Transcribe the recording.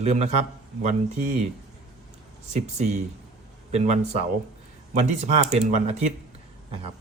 ลืมนะครับ วันที่ 14 เป็นวันเสาร์วันที่ 15 เป็นวันอาทิตย์นะครับ